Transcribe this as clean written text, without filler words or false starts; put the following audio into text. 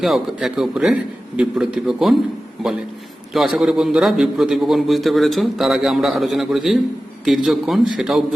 একে অপরের বিপ্রতীপ কোণ বলে। তো আশা করি বন্ধুরা বিপ্রতীপ কোণ বুঝতে পেরেছো। তার আগে আমরা আলোচনা করেছি তির্যক কোণ, সেটাও।